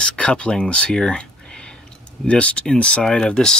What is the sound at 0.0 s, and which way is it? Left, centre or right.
Speech, centre.